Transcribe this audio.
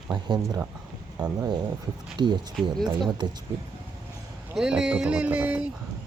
ಮಹೇಂದ್ರ ಅಂದರೆ 50 HP ಅಂತ, 50 HP. ಇಲ್ಲಿ ಇಲ್ಲಿ ಇಲ್ಲಿ.